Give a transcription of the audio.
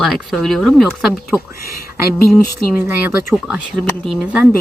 Olarak söylüyorum. Yoksa çok hani bilmişliğimizden ya da çok aşırı bildiğimizden değil.